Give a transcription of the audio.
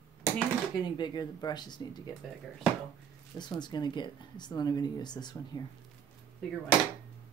Paintings are getting bigger, the brushes need to get bigger. So this one's going to get, this is the one I'm going to use, this one here. Bigger one.